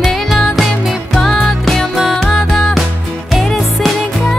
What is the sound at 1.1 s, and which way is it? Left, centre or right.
Music, centre.